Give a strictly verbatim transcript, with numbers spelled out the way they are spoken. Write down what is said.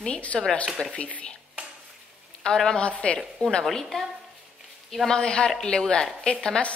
ni sobre la superficie. Ahora vamos a hacer una bolita y vamos a dejar leudar esta masa.